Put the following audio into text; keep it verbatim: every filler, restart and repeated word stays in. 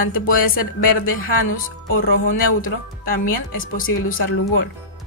Puede ser verde Janus o rojo neutro, también es posible usar Lugol.